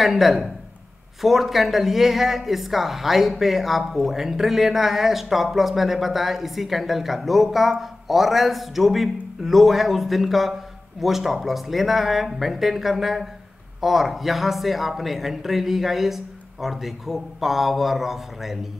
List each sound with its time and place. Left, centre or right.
0.0 s speech: centre